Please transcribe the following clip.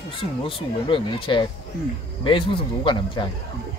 Usuku nosuku lento engiwu-check. Bese futhi ngizowuka namhlanje.